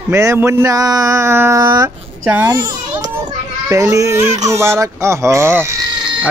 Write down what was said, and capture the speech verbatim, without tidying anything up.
मेरे मुन्ना चांद, पहली ईद मुबारक। आहा।